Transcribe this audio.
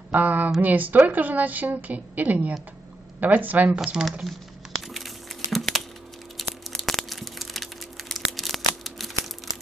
В ней столько же начинки или нет. Давайте с вами посмотрим.